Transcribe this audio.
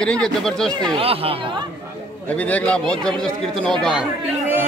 करेंगे जबरदस्त। अभी देख ला, बहुत जबरदस्त कीर्तन होगा।